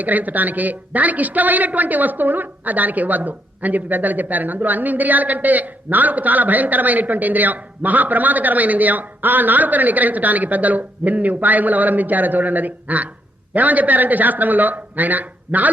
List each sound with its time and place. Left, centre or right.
0.0 s a woman's voice: right